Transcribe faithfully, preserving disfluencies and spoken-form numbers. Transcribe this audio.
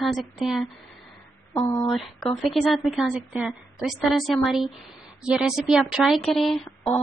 खा सकते हैं और कॉफ़ी के साथ भी खा सकते हैं। तो इस तरह से हमारी ये रेसिपी आप ट्राई करें और।